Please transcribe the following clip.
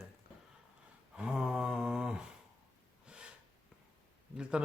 일단은.